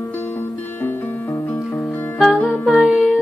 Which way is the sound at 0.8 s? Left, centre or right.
Left.